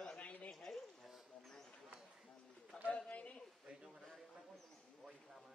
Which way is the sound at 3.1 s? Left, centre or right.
Left.